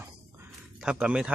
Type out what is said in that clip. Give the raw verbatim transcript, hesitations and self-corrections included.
ทับกับไม่ทับ